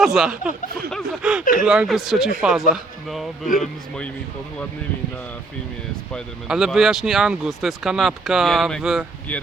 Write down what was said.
Faza. Król Angus trzeci faza. No, byłem z moimi podwładnymi na filmie Spider-Man 2. Ale wyjaśnij Angus, to jest kanapka w...